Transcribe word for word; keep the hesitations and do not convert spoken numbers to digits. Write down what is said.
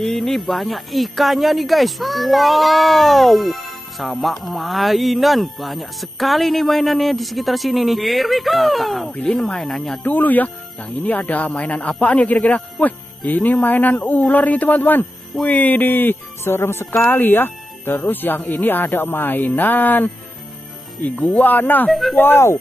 Ini banyak ikannya nih guys. Wow, sama mainan banyak sekali nih mainannya di sekitar sini nih. Kakak ambilin mainannya dulu ya. Yang ini ada mainan apaan ya kira-kira? Wih, ini mainan ular nih teman-teman. Wih, serem sekali ya. Terus yang ini ada mainan iguana. Wow.